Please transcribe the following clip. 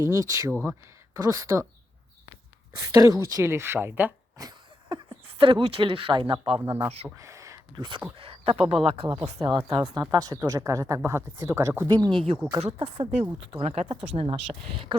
Нічого. Просто стригучий лишай, да? Стригучий лишай напав на нашу Дуську. Та побалакала, постояла та з Наташею, теж каже, так багато цвіту, каже, куди мені юку? Кажу, та сади тут. Вона каже, та то ж не наше. Кажу,